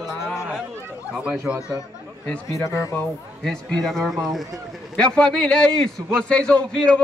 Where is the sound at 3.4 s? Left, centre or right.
Centre.